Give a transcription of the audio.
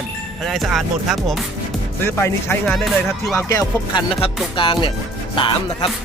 ภายในสะอาดหมดครับผม ซื้อไปนี่ใช้งานได้เลยครับ ที่วางแก้วครบครันนะครับ ตรงกลางเนี่ย3นะครับ